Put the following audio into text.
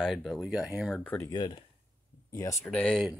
But we got hammered pretty good yesterday.